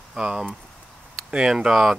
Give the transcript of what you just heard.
And